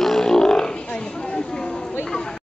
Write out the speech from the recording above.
I know.